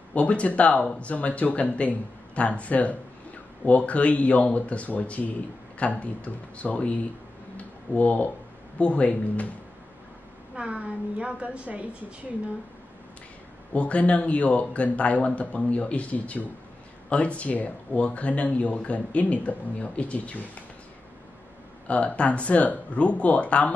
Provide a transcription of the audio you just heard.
我不知道怎么去垦丁，但是我可以用我的手机看地图，所以我不会迷路。那你要跟谁一起去呢？我可能有跟台湾的朋友一起去，而且我可能有跟印尼的朋友一起去。但是如果他们。